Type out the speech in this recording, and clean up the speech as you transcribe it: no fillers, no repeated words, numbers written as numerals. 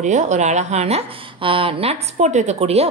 ஒரு அழகான நட்ஸ் போட்டு இருக்கக்கூடிய.